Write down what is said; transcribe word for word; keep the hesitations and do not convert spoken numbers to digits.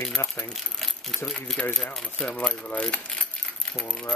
Nothing until it either goes out on a thermal overload or